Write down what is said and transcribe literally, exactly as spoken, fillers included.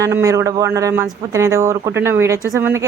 మీరు కూడా బాగుండాలని మనస్ఫూర్తిని అయితే కోరుకుంటున్నాం. వీడియో చూసే ముందుకే.